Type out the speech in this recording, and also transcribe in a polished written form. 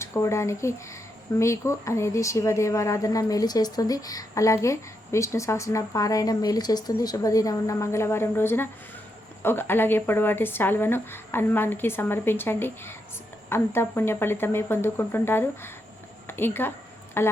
కోవడానికి మీకు అనేది శివదేవారాధన మేలు చేస్తుంది. అలాగే విష్ణు సహస్రనామ పారాయణ మేలు చేస్తుంది. శుభదినం ఉన్న మంగళవారం రోజున అలాగే పొడవాటి శాల్వను హనుమాన్కి సమర్పించండి. అంతా పుణ్య ఫలితమే పొందుకుంటుంటారు. ఇంకా అలా.